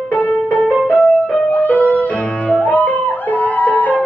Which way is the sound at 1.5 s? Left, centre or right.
Left.